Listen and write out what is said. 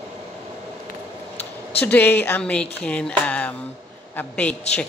Today I'm making a baked chicken.